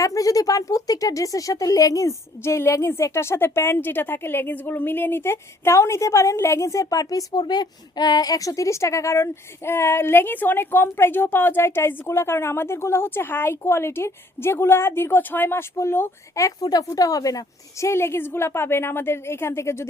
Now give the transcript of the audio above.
আপনি যদি পান প্রত্যেকটা ড্রেসের সাথে লেগিংস, যে লেগিংস একটার সাথে প্যান্ট যেটা থাকে লেগিংসগুলো মিলিয়ে নিতে, তাও নিতে পারেন। লেগিংসের পার পিস পড়বে 130 টাকা, কারণ লেগিংস অনেক কম প্রাইজেও পাওয়া যায় টাইসগুলো, কারণ আমাদেরগুলো হচ্ছে হাই কোয়ালিটির, যেগুলো দীর্ঘ 6 মাস পরলেও এক ফুটা ফুটা হবে না, সেই লেগিংসগুলো পাবেন আমাদের এখান থেকে যদি।